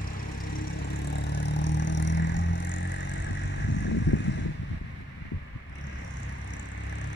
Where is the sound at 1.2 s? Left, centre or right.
Left.